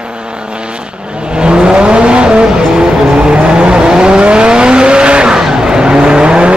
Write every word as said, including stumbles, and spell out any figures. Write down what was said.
(no speech)